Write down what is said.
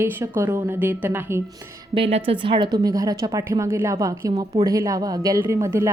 करून देत नाही. बेलाचं झाड तुम्ही घराच्या पाठीमागे लावा किंवा पुढे लावा, गॅलरीमध्ये लावा.